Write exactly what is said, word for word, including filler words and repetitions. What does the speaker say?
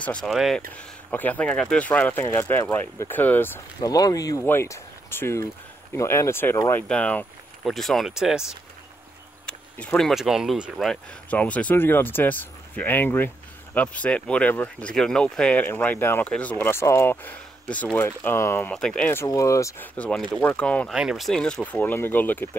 I saw that. Okay, I think I got this right. I think I got that right. Because the longer you wait to, you know, annotate or write down what you saw on the test, you're pretty much gonna lose it, right? So I would say as soon as you get out the test, if you're angry, upset, whatever, just get a notepad and write down, okay, this is what I saw. This is what um, I think the answer was. This is what I need to work on. I ain't never seen this before. Let me go look at that.